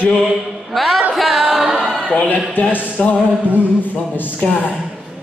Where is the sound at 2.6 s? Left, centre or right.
Left.